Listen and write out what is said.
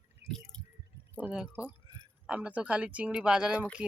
তো দেখো, আমরা তো খালি চিংড়ি বাজারে।